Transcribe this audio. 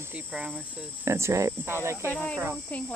Empty promises. That's right. That's how that came But I don't across. think.